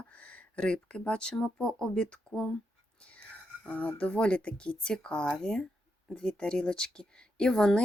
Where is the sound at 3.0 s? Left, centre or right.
Centre.